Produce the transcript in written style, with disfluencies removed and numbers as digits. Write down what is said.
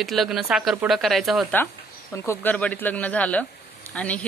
लग्न साखरपुडा करायचा होता, पण खूप गडबडीत लग्न झालं. आणि.